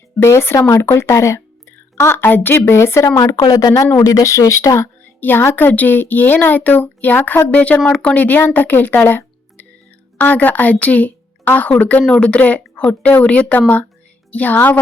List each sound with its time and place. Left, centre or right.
0.2 s speech: left
2.0 s speech: left
3.2 s speech: left
3.9 s speech: left
5.2 s a woman's voice: left